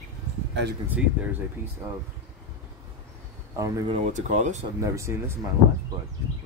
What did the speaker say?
As you can see, there's a piece of, I don't even know what to call this. I've never seen this in my life, but